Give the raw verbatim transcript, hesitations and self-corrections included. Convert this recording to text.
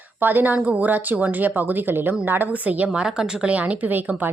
பதினான்கு ஊராட்சி ஒன்றிய பகுதிகளிலும் நடவு செய்ய மரக்கன்றுகளை அனுப்பி வைக்கும் பணி.